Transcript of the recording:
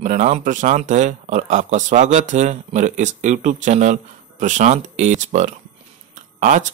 मेरा नाम प्रशांत है और आपका स्वागत है मेरे इस YouTube channel Prashant as पर। आज।